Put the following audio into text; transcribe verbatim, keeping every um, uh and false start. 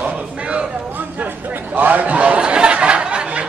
Love affair. Made a long time friend. I brought chocolate.